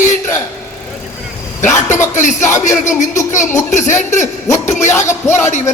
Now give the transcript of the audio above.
நாட்டு மக்கள் இஸ்லாமியர்களும் இந்துக்களும் ஒன்று சேர்ந்து ஒற்றுமையாக போராடி.